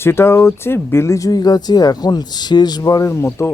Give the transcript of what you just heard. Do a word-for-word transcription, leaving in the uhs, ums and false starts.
সেটা হচ্ছে বেলিজুই গাছে এখন শেষবারের মতো।